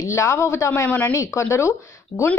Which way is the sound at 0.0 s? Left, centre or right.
Left.